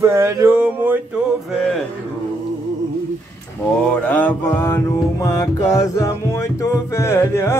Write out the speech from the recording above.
Velho, muito velho, morava numa casa muito velha.